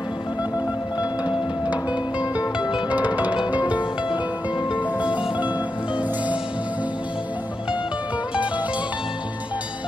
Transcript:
(no speech)